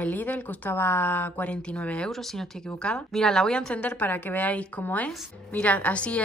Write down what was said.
El Lidl costaba 49 euros, si no estoy equivocada. Mirad, la voy a encender para que veáis cómo es. Mirad, así